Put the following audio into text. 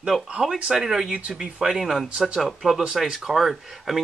Now, how excited are you to be fighting on such a publicized card?